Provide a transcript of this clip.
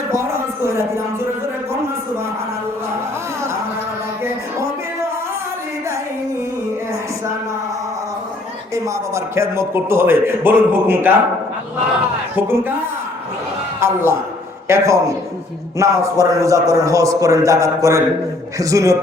ফরজ কইরা দিলাম। জোরে জোরে কন্যা সুবহানাল্লাহ। আমার আল্লাহকে ওবিল ওয়ালিদাইনি ইহসানা। এই মা বাবার খেদমত করতে হবে। বলুন হুকুম কার? হুকুম কার? আল্লাহ। এখন নামাজ পড়েন, রোজা করেন, হজ করেন, যাকাত করেন, জুনিয়র।